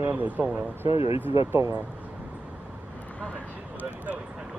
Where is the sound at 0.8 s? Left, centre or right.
Right.